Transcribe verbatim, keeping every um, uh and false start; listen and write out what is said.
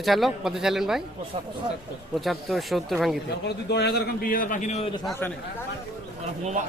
চালো কত চাইলেন ভাই? পঁচাত্তর সত্তর ভাঙ্গিতে। তারপরে তুই দশ হাজার খান বিশ হাজার বাকি নেই, সমস্যা নেই।